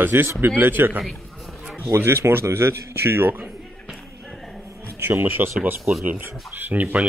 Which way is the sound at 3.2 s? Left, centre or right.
Right.